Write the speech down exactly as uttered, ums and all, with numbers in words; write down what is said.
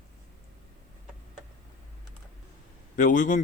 Ve uygun.